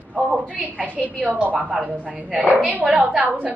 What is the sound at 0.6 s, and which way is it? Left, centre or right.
A woman's voice, right.